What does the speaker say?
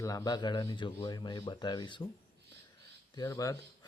લાંબા ગાળાની જોગવાઈમાં એ બતાવીશું. ત્યારબાદ.